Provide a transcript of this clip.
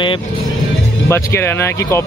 बच के रहना है कि।